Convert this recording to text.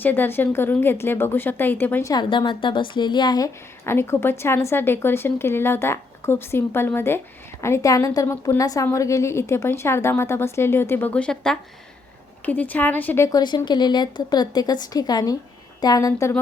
दर्शन करून घेतले. बघू शकता, इथे पण शारदा माता बसलेली आहे आणि खूपच छान असा डेकोरेशन केलेला होता, खूप सिम्पलमध्ये. आणि त्यानंतर मग पुन्हा समोर गेली, इथे पण शारदा माता बसलेली होती. बघू शकता, किती छान असे डेकोरेशन केलेले आहेत प्रत्येकच ठिकाणी. त्यानंतर मग.